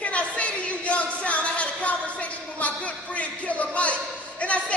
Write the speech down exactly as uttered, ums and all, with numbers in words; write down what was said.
Can I say to you, Young Sound, I had a conversation with my good friend Killer Mike, and I said,